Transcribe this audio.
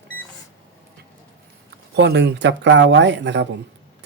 ข้อหนึ่งจับ ground ไว้นะครับผม